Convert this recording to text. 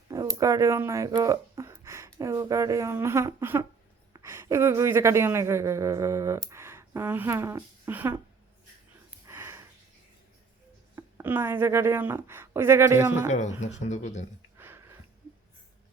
এগো কাটিও না, এগো এগো কাটিও না, এগো এগো ওই যে কাটিও না, এগো এগো এগো এগো এগো। না, এই যে কাটিও না, ওই যে কাটিও না। সুন্দর করে দেন।